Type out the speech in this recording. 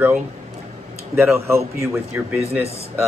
That'll help you with your business.